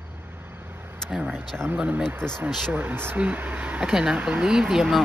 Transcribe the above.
All right, y'all, I'm going to make this one short and sweet. I cannot believe the amount